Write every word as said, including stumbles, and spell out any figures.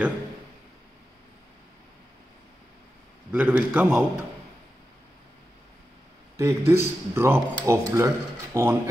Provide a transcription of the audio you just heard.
Blood will come out. Take this drop of blood on.